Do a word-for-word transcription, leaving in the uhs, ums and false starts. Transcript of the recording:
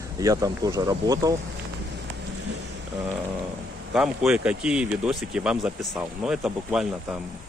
Я там тоже работал. Там кое-какие видосики вам записал. Но это буквально там.